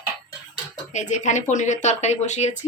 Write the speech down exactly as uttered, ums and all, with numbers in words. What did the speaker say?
এই যে এখানে পনিরের তরকারি বসিয়েছি।